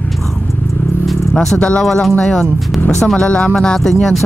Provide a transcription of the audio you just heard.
Nasa dalawa lang na yon. Basta malalaman natin yan sa